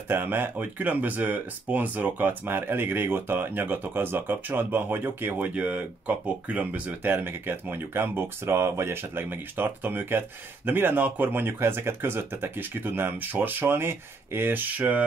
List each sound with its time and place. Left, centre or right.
0.1 s speech: right
5.5 s speech: right
7.0 s speech: right